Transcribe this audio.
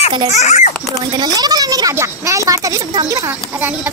Colourful drawing करने वाली। मेरे बाल गिरा दिया, मैं बात कर रही हूँ, सब दिखाऊंगी। हाँ।